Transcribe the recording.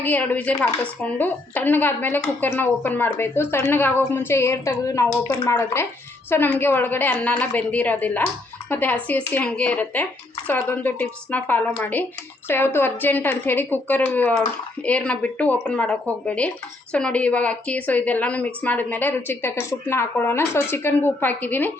ಎರಡು whistle ಹಾಕಿಸ್ಕೊಂಡು ತಣ್ಣಗಾದ್ಮೇಲೆ ಕುಕ್ಕರ್ನ open ಮಾಡಬೇಕು. ತಣ್ಣಗಾಗೋಕೆ ಮುಂಚೆ ಏರ್ ತೆಗೆದು ನಾವು ಓಪನ್ ಮಾಡಿದ್ರೆ ಸೊ ನಮಗೆ ಒಳಗಡೆ ಅನ್ನನ ಬೆಂದಿರೋದಿಲ್ಲ ಮತ್ತು ಹಸಿ ಹಸಿ ಹಾಗೆ ಇರುತ್ತೆ. ಸೊ ಅದೊಂದು ಟಿಪ್ಸ್ನ ಫಾಲೋ ಮಾಡಿ. ಸೊ ಯಾವತ್ತು ಅರ್ಜೆಂಟ್ ಅಂಥೇಳಿ ಕುಕ್ಕರ್ ಏರ್ನ ಬಿಟ್ಟು ಓಪನ್ ಮಾಡೋಕ್ಕೆ ಹೋಗಬೇಡಿ. ಸೊ ನೋಡಿ, ಇವಾಗ ಅಕ್ಕಿ ಸೊ ಇದೆಲ್ಲನೂ ಮಿಕ್ಸ್ ಮಾಡಿದ್ಮೇಲೆ ರುಚಿಗೆ ತಕ್ಕಷ್ಟು ಉಪ್ಪನ್ನ ಹಾಕೊಳ್ಳೋಣ. ಸೊ ಚಿಕನ್ಗೂ ಉಪ್ಪು ಹಾಕಿದ್ದೀನಿ.